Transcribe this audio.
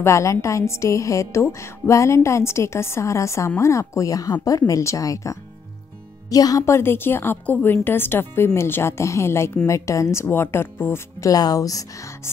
Valentine's day है तो Valentine's day का सारा सामान आपको यहाँ पर मिल जाएगा। यहाँ पर देखिए आपको विंटर स्टफ भी मिल जाते हैं, like mittens, waterproof gloves.